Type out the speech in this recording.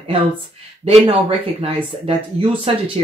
else. They now recognize that you, Sagittarius,